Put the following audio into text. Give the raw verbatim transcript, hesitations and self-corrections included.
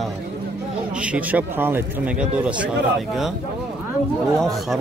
Ширша панҷ литр мега дора, сар мега. Говам.